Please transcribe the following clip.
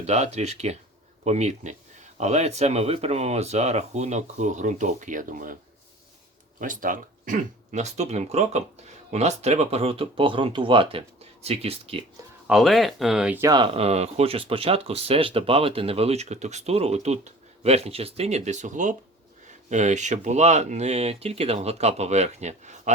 Да, трішки помітний. Але це ми виправимо за рахунок ґрунтовки, я думаю. Ось так. Наступним кроком у нас треба погрунтувати ці кістки. Але я хочу спочатку все ж додати невеличку текстуру отут в верхній частині, де суглоб, щоб була не тільки там гладка поверхня, а